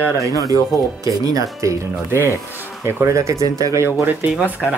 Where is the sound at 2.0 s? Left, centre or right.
Right.